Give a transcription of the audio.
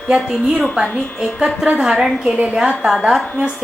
या तिन्ही रूपांनी एकत्र धारण केलेल्या तादात्म्य.